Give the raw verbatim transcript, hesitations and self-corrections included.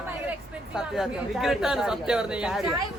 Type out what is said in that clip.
ഭയങ്കര എക്സ്പെൻസീവ്. സത്യം, സത്യം. റിഗ്രറ്റ് ആണ് സത്യം പറഞ്ഞു കഴിഞ്ഞാൽ. ചായ.